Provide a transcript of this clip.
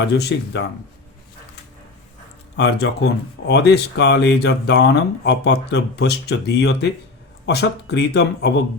রাজসিক দান। আর যখন অদেশকালে যদ্দানম অপাত্রভ্যশ্চ দীয়তে অসৎকৃতম।